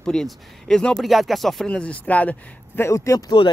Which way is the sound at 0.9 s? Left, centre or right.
Centre.